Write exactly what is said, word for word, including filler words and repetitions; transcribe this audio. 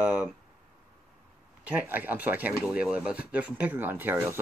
Uh, I, I'm sorry, I can't read the label there, but they're from Pickering, Ontario. So.